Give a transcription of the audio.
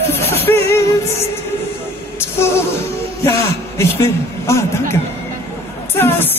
Willst du? Ja, ich will. Ah, danke. Das.